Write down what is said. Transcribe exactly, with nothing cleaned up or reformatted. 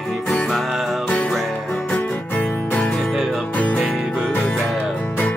From miles around to help the neighbors out.